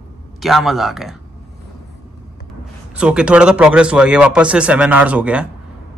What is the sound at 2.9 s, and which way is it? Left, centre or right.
A man's voice, centre.